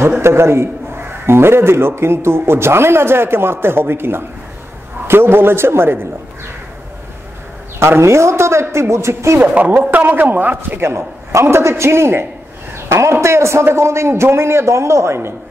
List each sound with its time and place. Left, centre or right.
0.2 s a man's voice: right
7.8 s a man's voice: right
9.4 s a man's voice: right
10.8 s a man's voice: right